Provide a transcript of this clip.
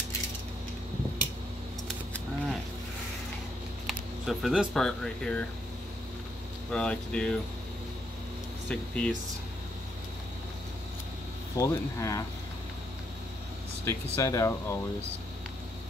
Alright. So for this part right here, what I like to do is take a piece, fold it in half, sticky side out always.